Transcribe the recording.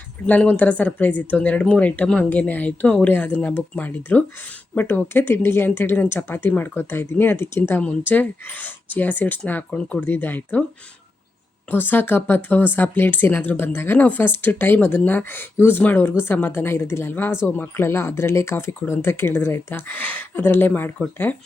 But ನನಗೊಂಥರ surprise ಇತ್ತು. ಒಂದು 2-3 item ಹಾಗೇನೆ ಆಯಿತು, ಅವರೇ ಅದನ್ನು ಬುಕ್ ಮಾಡಿದರು. ಬಟ್ ಓಕೆ, ತಿಂಡಿಗೆ ಅಂಥೇಳಿ ನಾನು ಚಪಾತಿ ಮಾಡ್ಕೋತಾ ಇದ್ದೀನಿ. ಅದಕ್ಕಿಂತ ಮುಂಚೆ ಚಿಯಾ ಸೀಡ್ಸ್ನ ಹಾಕ್ಕೊಂಡು ಕುಡ್ದಿದ್ದಾಯಿತು. ಹೊಸ ಕಪ್ ಅಥವಾ ಹೊಸ ಪ್ಲೇಟ್ಸ್ ಏನಾದರೂ ಬಂದಾಗ ನಾವು ಫಸ್ಟ್ ಟೈಮ್ ಅದನ್ನು ಯೂಸ್ ಮಾಡೋವರೆಗೂ ಸಮಾಧಾನ ಇರೋದಿಲ್ಲ ಅಲ್ವಾ? ಸೊ ಮಕ್ಕಳೆಲ್ಲ ಅದರಲ್ಲೇ ಕಾಫಿ ಕೊಡು ಅಂತ ಕೇಳಿದ್ರೆ ಆಯಿತಾ, ಅದರಲ್ಲೇ ಮಾಡಿಕೊಟ್ಟೆ.